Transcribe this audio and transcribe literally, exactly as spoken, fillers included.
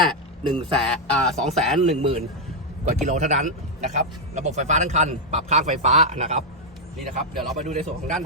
หนึ่งแสนอ่าสองแสนหนึ่งหมื่นกว่ากิโลเท่านั้นนะครับ ระบบไฟฟ้าทั้งคัน ปรับข้างไฟฟ้านะครับ นี่นะครับ เดี๋ยวเราไปดูในส่วนของด้าน